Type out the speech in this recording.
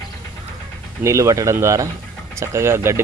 నీళ్లు పట్టడం ద్వారా చక్కగా గడ్డి.